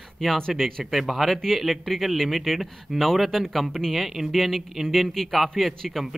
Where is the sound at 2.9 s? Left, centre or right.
Centre.